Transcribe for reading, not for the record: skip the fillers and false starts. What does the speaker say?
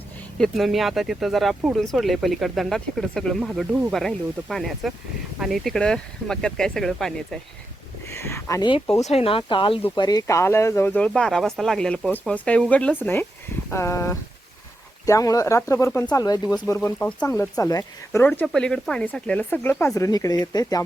तिथनं मी आता तिथं जरा फोडून सोडले पलीकडं दंडात. इकडं सगळं मागं ढू उभा राहिलं होतं पाण्याचं आणि तिकडं मक्यात काय सगळं पाण्याचं आहे. आणि पाऊस आहे ना, काल दुपारी, काल जवळजवळ 12 वाजता लागलेला पाऊस, पाऊस काही उघडलंच नाही. त्यामुळं रात्रभर पण चालू आहे, दिवसभर पण पाऊस चांगलंच चालू आहे. रोडच्या पलीकडे पाणी साठलेलं सगळं पाझरून इकडे येते. त्या.